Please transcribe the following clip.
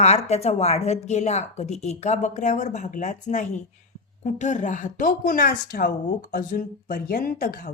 त्याचा वाढत गेला, कधी एका बकऱ्यावर भागलाच नाही. कुठं राहतो कुणास ठाऊक, अजूनपर्यंत.